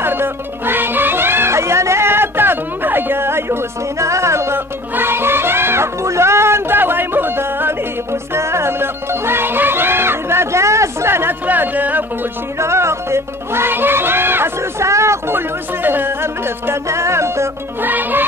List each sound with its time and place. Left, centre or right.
0.0 s music: right
4.9 s music: right
11.4 s music: right
12.5 s music: right
15.3 s music: right
17.8 s music: right